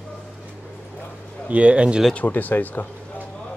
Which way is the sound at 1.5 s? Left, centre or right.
Right.